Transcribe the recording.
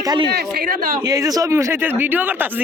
খালি এই যে ছবি উঠাইতে ভিডিও করতাছি।